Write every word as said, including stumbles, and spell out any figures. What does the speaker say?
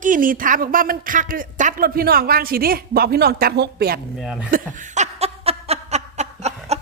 กี้นี่ถามบอกว่ามันคักจัดรถพี่น้องวางสิดิบอกพี่น้องจัดหกแปด แม่น